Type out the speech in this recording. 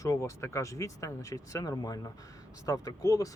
Якщо у вас така ж відстань, значить, все нормально. Ставте колесо.